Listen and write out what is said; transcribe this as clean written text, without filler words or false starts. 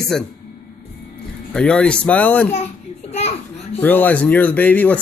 Are you already smiling? Realizing you're the baby? What's